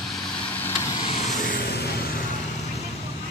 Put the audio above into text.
(no speech)